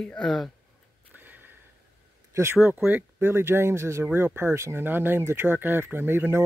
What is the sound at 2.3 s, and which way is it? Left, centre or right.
Speech, right.